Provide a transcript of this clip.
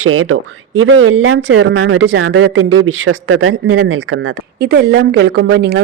ഷേതോ ഇവയെല്ലാം ചേർന്നാണ് ഒരു ജാതകത്തിന്റെ വിശ്വസ്തത നിലനിൽക്കുന്നത്. ഇതെല്ലാം കേൾക്കുമ്പോൾ നിങ്ങൾ